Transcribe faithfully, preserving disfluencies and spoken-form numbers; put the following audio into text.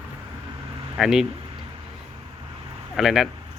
อันนี้ อะไรนะ